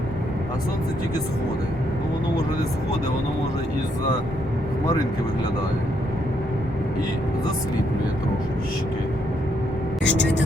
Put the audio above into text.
А сонце тільки сходить. Ну, воно може не сходить, воно може із-за хмаринки виглядає. І засліплює трошечки. Що.